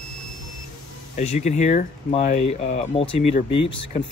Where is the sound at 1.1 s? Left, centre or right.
Centre.